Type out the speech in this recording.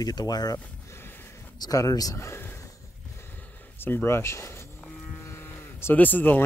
To get the wire up. It's caught under some brush. So this is the